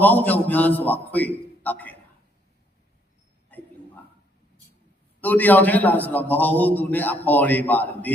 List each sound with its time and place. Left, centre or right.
0.0 s a man's voice: centre
5.2 s a man's voice: centre